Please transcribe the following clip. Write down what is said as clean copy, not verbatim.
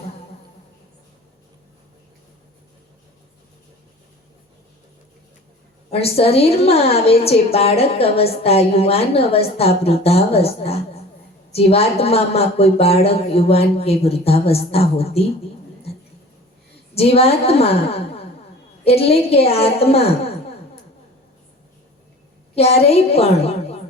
પણ શરીરમાં આવે છે બાળક અવસ્થા, યુવાન અવસ્થા, વૃદ્ધાવસ્થા. જીવાત્મામાં કોઈ બાળક, યુવાન કે વૃદ્ધાવસ્થા હોતી નથી. જીવાત્મા એટલે કે આત્મા ક્યારેય પણ.